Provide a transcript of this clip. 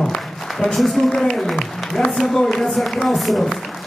Francesco Lucarelli, grazie a voi, grazie a Crossroads.